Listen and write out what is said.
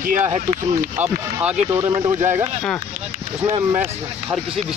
किया है कुछ, अब आगे टूर्नामेंट हो जाएगा। हाँ। उसमें मैं हर किसी।